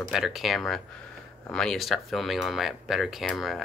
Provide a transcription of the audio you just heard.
A better camera. I might need to start filming on my better camera.